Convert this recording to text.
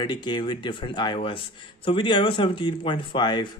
Already came with different iOS. So with the iOS 17.5,